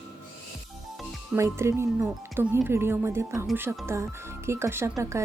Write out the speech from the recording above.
मैत्रिणींनो, तुम्ही व्हिडिओमध्ये पाहू शकता की कशा प्रकारे.